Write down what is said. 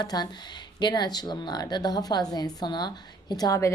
Zaten genel açılımlarda daha fazla insana hitap.